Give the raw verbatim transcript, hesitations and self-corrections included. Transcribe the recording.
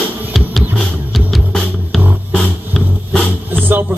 This song from